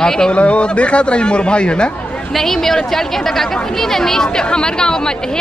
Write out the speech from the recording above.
हाँ, तो बोला, वो देखत रही मोर भाई है ना। नहीं, मैं ओला चल के त का कहथे, नहीं ना, नेक्स्ट हमर गांव में हे।